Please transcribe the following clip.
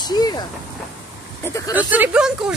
Это хорошо. Тут ребенка уже.